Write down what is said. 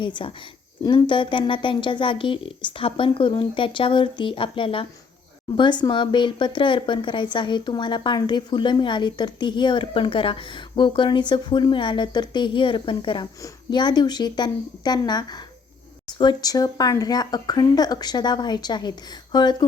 घ्यायचा. नंतर त्यांना त्यांच्या जागी स्थापन करून त्याच्यावरती आपल्याला भस्म, बेलपत्र अर्पण करायचं आहे. तुम्हाला पांढरी फुलं मिळाली तर तीही अर्पण करा. गोकर्णीचं फूल मिळालं तर तेही अर्पण करा. या दिवशी त्यांना स्वच्छ पांढऱ्या अखंड अक्षदा व्हायच्या आहेत. हळद.